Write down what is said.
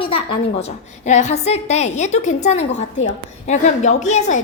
라는 거죠. 갔을 때 얘도 괜찮은 것 같아요. 그럼 여기에서.